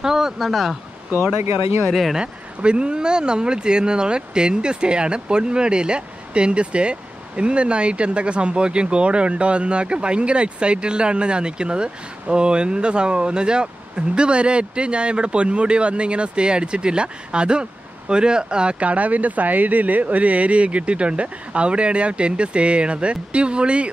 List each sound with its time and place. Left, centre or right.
0.0 s speech: centre
1.9 s speech: centre
2.1 s speech: right